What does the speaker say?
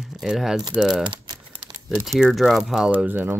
It has the teardrop hollows in them.